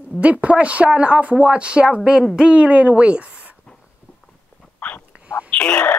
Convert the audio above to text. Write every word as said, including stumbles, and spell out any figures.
Depression of what she have been dealing with. Jesus.